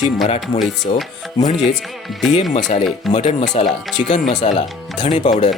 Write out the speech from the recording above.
मराठमोळी चव म्हणजेच DM मसाले, मटन मसाला, चिकन मसाला, धणे पावडर.